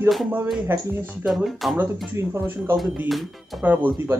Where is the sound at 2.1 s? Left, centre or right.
Right.